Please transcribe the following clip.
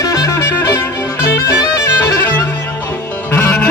(no speech)